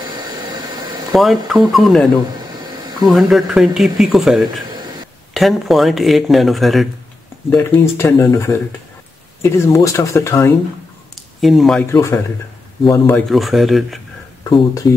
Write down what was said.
0.22 nano, 220 picofarad, 10.8 nanofarad, that means 10 nanofarad. It is most of the time in microfarad, 1 microfarad, 2, 3,